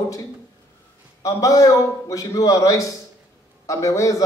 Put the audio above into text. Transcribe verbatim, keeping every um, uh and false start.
Ambayo Mheshimiwa Rais ameweza.